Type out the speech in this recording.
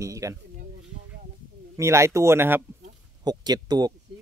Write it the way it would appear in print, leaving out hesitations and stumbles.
หนีกัน มีหลายตัวนะครับ หกเจ็ดตัว